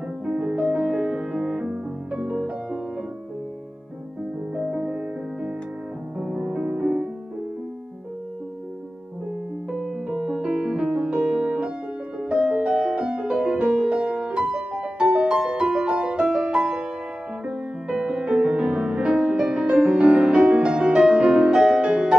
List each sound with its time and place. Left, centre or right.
0.4 s music: right
4.6 s music: right
9.7 s music: centre
15.0 s music: centre
17.5 s music: centre
21.5 s music: centre